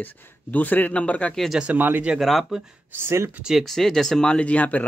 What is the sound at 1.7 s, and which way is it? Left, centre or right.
Speech, right.